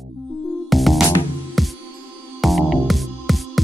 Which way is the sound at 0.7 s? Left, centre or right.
Centre.